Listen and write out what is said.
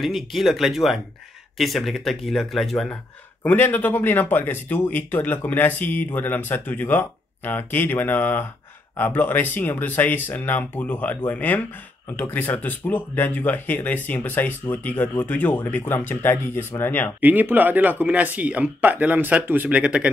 Ini gila kelajuan. Okay, saya boleh kata gila kelajuan lah. Kemudian tuan-tuan boleh nampak dekat situ, itu adalah kombinasi 2 dalam 1 juga. Okay, di mana blok racing yang bersaiz 62 mm untuk Kriss 110 dan juga head racing bersaiz 2327, lebih kurang macam tadi je sebenarnya. Ini pula adalah kombinasi 4 dalam 1, saya boleh katakan.